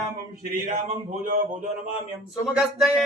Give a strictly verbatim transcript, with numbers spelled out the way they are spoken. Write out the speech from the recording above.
రామం శ్రీరామం భూజో భూజో నమామ్యం. సుముఖస్తయే.